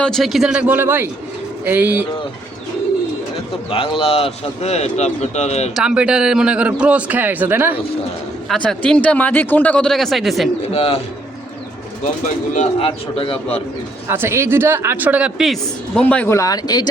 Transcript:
হচ্ছে কি যেন বলে ভাই, এই তো বাংলার সাথে টাম্পেটারের। টাম্পেটারের মনে করো ক্রস খেয়ে আসছে, তাই না? আচ্ছা, তিনটা মাদি কোনটা কত টাকা চাইতেছেন? এটা বোম্বাই গুলা 800 টাকা পার পিস। আচ্ছা, এই দুটা 800 টাকা পিস বোম্বাই গোলা, আর এইটা।